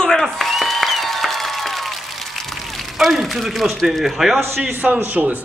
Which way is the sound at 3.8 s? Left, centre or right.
Centre.